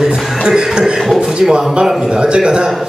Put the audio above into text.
뭐 굳이 뭐 안 바랍니다. 어쨌거나.